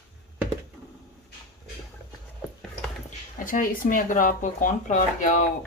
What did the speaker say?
अच्छा, इसमें अगर आप कॉर्नफ्लावर या